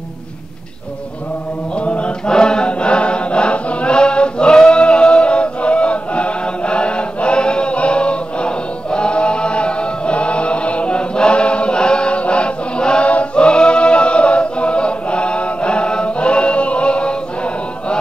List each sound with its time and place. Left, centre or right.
1.8 s mantra: left
2.3 s chant: centre
13.1 s a capella: left